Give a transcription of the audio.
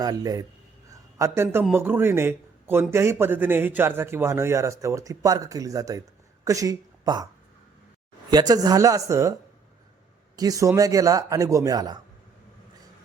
आलेली आहेत. अत्यंत मगरुरीने कोणत्याही पद्धतीने ही चारचाकी वाहनं या रस्त्यावरती पार्क केली जात आहेत. कशी पहा. याचं झालं असं की सोम्या गेला आणि गोम्या आला.